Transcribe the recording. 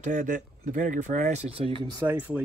To add the vinegar for acid so you can safely